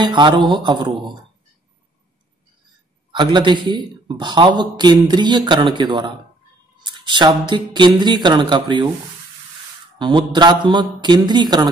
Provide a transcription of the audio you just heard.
आरोह अवरोह। अगला देखिए, भाव केंद्रीयकरण के द्वारा शाब्दिक केंद्रीकरण का प्रयोग, मुद्रात्मक केंद्रीकरण।